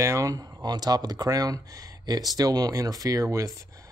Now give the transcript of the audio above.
Down on top of the crown, it still won't interfere with